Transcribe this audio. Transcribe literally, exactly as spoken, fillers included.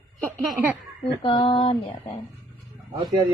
ดูก่อนเดี๋ยวแต่ เอาเตีย